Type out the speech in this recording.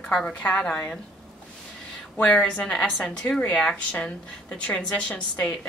Carbocation. Whereas in an SN2 reaction, the transition state